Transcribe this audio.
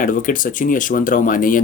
Advocate Sachin Yashwantrao Mane.